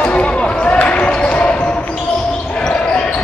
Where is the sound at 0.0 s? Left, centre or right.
Centre.